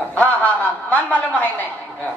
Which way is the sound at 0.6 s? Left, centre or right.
Left.